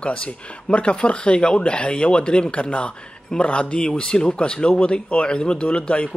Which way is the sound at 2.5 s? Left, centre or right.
Left.